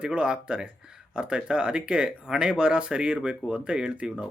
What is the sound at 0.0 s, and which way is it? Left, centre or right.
Speech, right.